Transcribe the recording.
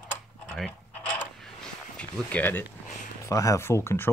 Right? If you look at it, if I have full control.